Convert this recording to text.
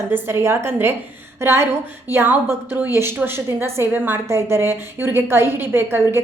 ಸ್ಪಂದಿಸ್ತಾರೆ. ಯಾಕಂದರೆ ರಾಯರು ಯಾವ ಭಕ್ತರು ಎಷ್ಟು ವರ್ಷದಿಂದ ಸೇವೆ ಮಾಡ್ತಾ ಇದ್ದಾರೆ, ಇವ್ರಿಗೆ ಕೈ ಹಿಡಿಬೇಕಾ, ಇವ್ರಿಗೆ.